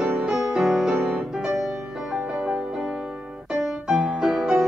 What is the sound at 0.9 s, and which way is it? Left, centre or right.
Music, centre.